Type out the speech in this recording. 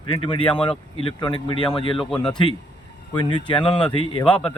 Print મીડિયામાં, electronic મીડિયામાં જે લોકો નથી, કોઈ ન્યૂઝ ચેનલ નથી, એવા.